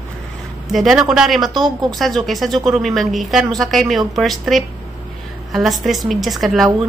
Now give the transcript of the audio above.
Dada na ko dari matuog kog sadyo kay sadyo ko rumimanggikan mosakay mi og first trip alas 3:30 kadlawon.